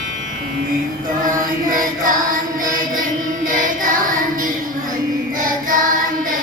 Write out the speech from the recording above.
കാന്ത കാന്ത ഗന്ധ കാന്തി മന്ദകാന്ത.